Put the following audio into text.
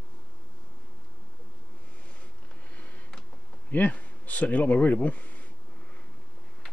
Yeah, certainly a lot more readable.